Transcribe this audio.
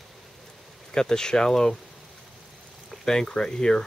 Got the shallow bank right here.